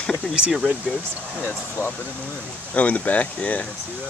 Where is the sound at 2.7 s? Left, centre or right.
Left.